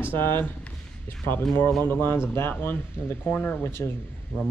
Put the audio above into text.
Side is probably more along the lines of that one in the corner, which is